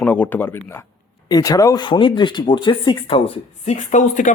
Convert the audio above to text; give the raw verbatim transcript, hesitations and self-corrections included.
করতে পারবেন না। এছাড়াও শনির দৃষ্টি পড়ছে সিক্স হাউসে। সিক্স হাউস থেকে।